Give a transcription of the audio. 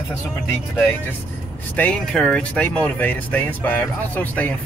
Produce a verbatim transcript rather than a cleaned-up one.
Nothing super deep today. Just stay encouraged, stay motivated, stay inspired. Also stay informed.